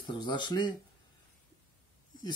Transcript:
Зашли и